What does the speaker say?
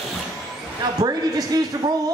Now Brady just needs to roll.